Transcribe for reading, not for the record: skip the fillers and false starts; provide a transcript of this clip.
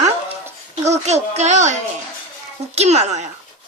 이거 꽤 웃겨요, 이게. 웃긴 만화야.